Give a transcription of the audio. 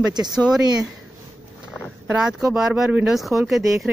बच्चे सो रहे हैं, रात को बार बार विंडोज़ खोल के देख रहे।